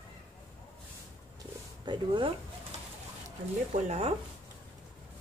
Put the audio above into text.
Okey, lipat dua. Ambil pola.